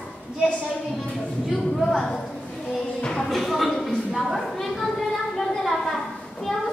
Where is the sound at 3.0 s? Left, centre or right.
Centre.